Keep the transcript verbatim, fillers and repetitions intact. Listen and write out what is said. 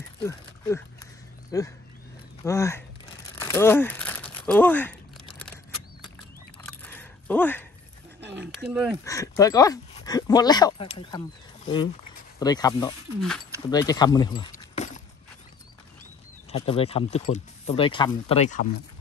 เอ้ย โอ้ยโอ้ย โอ้ย กินเลย ถอยก่อน หมดแล้ว คำ เออตะเลยคำเนาะ ตะเลยจะคำมันเลยวะ ถ้าตะเลยคำทุกคนตะเลยคำตะเลยคำ